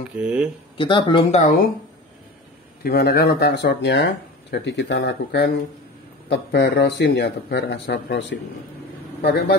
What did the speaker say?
Oke. Kita belum tahu di manakah letak shortnya, jadi kita lakukan tebar rosin ya, tebar asap rosin. Pakai 4.